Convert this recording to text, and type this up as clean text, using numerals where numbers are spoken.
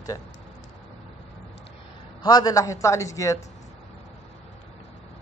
هذا اللي راح يطلع لي ايش قد؟